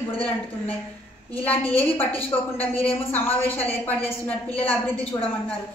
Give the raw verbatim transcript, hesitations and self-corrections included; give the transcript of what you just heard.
బురదలు అంటుతున్నాయి. ఇలాంటి ఏవి పట్టించుకోకుండా మీరేమో సమావేశాలు ఏర్పాటు చేస్తున్నారు, పిల్లల అభివృద్ధి చూడమంటున్నారు.